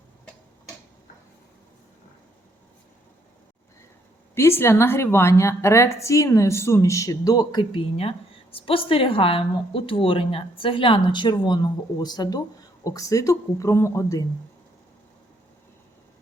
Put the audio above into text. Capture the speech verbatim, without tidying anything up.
Після нагрівання реакційної суміші до кипіння спостерігаємо утворення цегляно-червоного осаду оксиду купруму один.